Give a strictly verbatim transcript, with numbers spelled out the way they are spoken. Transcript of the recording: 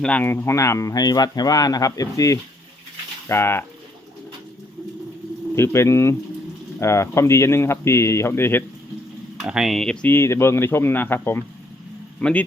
ล้างห้องน้ำให้วัดให้ว่านะครับ FC ก็ ถือเป็น เอ่อความดีอย่างหนึ่งครับที่เขาได้เฮ็ด ให้ FC ได้เบิ่งได้ชมนะครับผม มันดี